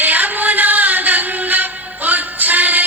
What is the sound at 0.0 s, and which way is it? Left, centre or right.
Music, right.